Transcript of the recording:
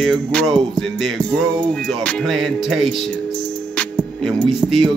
Their groves, and their groves are plantations. And we still